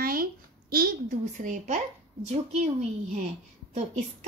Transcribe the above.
एक दूसरे पर झुकी हुई हैं, तो इसका